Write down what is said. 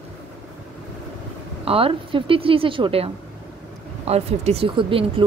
और 53 से छोटे हों और 53 खुद भी इंक्लूड।